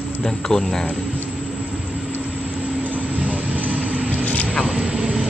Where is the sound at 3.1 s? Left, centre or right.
Right.